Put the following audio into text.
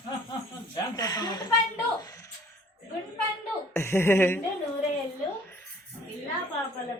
గుండు గుండు నిండు నూరేళ్ళు పిల్లా పాపల.